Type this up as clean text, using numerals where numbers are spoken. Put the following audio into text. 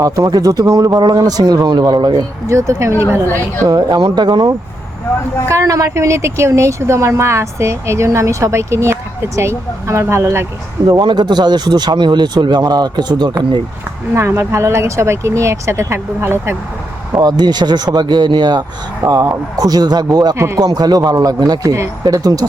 তোমাকে যৌথ ফ্যামিলি ভালো লাগে না সিঙ্গেল ফ্যামিলি ভালো লাগে? যৌথ ফ্যামিলি ভালো লাগে। এমনটা কেন? কারণ আমার ফ্যামিলিতে কেউ নেই, শুধু আমার মা আছে, এই জন্য আমি সবাইকে নিয়ে থাকতে চাই, আমার ভালো লাগে। যে অনেকে তো চায় যে শুধু স্বামী হলে চলবে, আমার আর কিছু দরকার নেই। না, আমার ভালো লাগে সবাইকে নিয়ে একসাথে থাকবো, ভালো থাকবো। দিন শেষে সবাইকে নিয়ে খুশিতে থাকবো, এক মুঠ কম খেলেও ভালো লাগবে নাকি? হ্যাঁ। এটা তুমি।